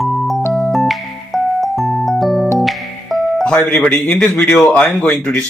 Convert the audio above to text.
Hi everybody, in this video I am going to